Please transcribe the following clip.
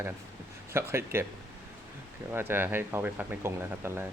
กัน แล้วค่อยเก็บ คือว่าจะให้เขาไปพักในกรงแล้วครับตอนแรก